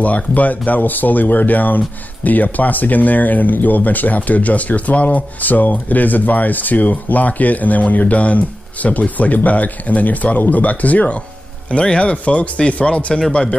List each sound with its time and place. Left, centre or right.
0.0 s speech: left